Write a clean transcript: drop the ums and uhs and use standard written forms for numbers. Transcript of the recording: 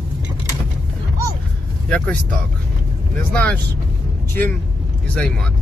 Якось так. Не знаєш, чим і займатися.